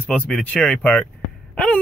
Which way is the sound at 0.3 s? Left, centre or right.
Left.